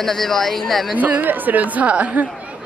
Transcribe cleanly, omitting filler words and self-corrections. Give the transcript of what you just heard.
När vi var inne, men nu ser det ut så här.